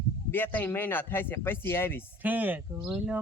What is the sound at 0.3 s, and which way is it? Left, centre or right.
Speech, centre.